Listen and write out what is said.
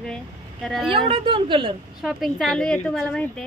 तर एवढे दोन कलर. शॉपिंग चालू आहे, तुम्हाला माहिती आहे.